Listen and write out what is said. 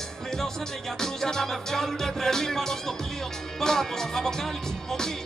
Πληρώσανε γιατρούς για να με βγάλουνε τρελή πάνω στο πλοίο. Πάτμος, αποκάλυψη, ομή.